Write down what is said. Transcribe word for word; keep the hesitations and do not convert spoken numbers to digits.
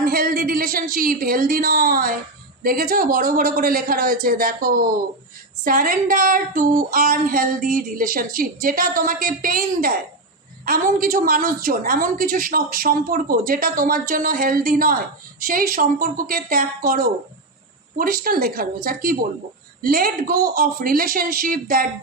Unhealthy relationship, healthy নয়। দেখেছো, বড় বড় করে লেখা রয়েছে, দেখো, surrender to unhealthy relationship, যেটা তোমাকে পেইন দেয়, এমন কিছু মানুষজন, এমন কিছু স- সম্পর্ক যেটা তোমার জন্য হেলদি নয়, সেই সম্পর্ককে ত্যাগ করো। পরিষ্কার লেখা রয়েছে, আর কি বলবো? Let go of relationship that.